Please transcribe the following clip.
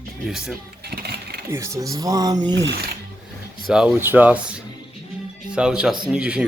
Jestem z wami. Cały czas. Cały czas nigdzie się nie